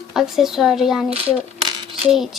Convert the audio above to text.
Aksesuarı, yani şu şey.